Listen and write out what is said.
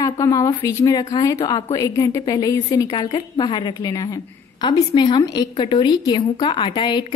आपका मावा फ्रिज में रखा है तो आपको 1 घंटे पहले ही उसे निकालकर बाहर रख लेना है। अब इसमें हम 1 कटोरी गेहूं का आटा ऐड।